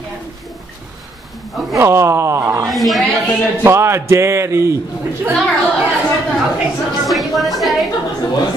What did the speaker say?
Okay. Oh, ah, Daddy. Okay, so what you want to say?